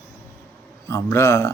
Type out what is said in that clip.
আমরা।